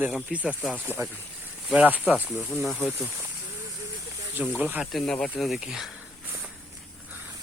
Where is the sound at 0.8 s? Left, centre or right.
Right.